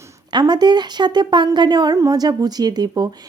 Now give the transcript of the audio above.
আমাদের সাথে পাঙ্গা নেওয়ার মজা বুঝিয়ে দেব।